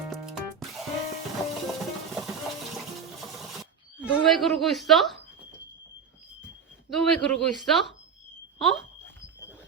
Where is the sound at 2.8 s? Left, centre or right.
Centre.